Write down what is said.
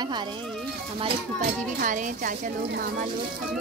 खा रहे हैं ये हमारे फूफा जी भी खा रहे हैं, चाचा लोग, मामा लोग, सब।